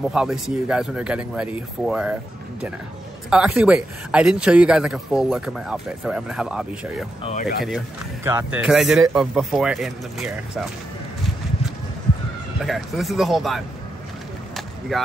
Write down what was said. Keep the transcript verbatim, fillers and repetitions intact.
We'll probably see you guys when they're getting ready for dinner. Oh, actually, wait. I didn't show you guys like a full look of my outfit, so I'm gonna have Abhi show you. wait, Oh, I got can you? Got this. Because I did it before in the mirror, so. Okay, so this is the whole vibe. We got.